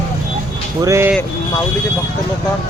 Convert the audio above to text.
पुरे माऊलीचे भक्त लोक.